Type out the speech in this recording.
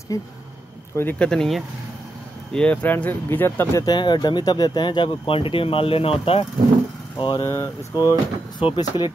इसकी कोई दिक्कत नहीं है। ये फ्रेंड्स गीजर तब देते हैं, डमी तब देते हैं जब क्वांटिटी में माल लेना होता है, और इसको 100 पीस के लिए।